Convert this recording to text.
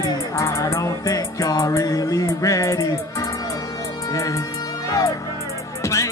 I don't think y'all really ready. Yeah.